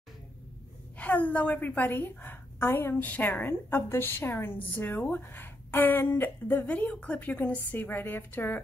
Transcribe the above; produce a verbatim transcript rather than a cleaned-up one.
Hello everybody, I am Sharon of the Sharon Zoo, and the video clip you're going to see right after